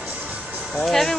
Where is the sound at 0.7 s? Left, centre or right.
Centre.